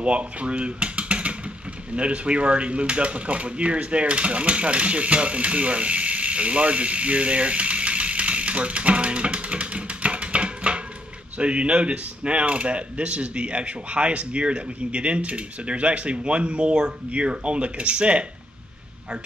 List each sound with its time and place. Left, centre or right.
0.0 s speech: right